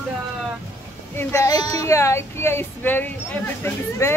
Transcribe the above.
In the IKEA, IKEA is very, everything is very